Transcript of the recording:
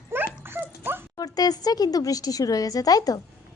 করতে এসছে, কিন্তু বৃষ্টি শুরু হয়ে গেছে, তাই তো?